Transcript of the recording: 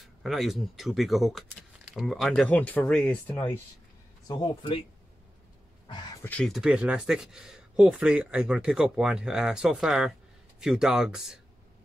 I'm not using too big a hook. I'm on the hunt for rays tonight, so hopefully retrieve the bait elastic. Hopefully I'm going to pick up one. So far, a few dogs.